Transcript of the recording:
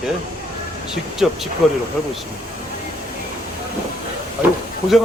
예, 직접 직거래로 팔고 있습니다. 아유, 고생.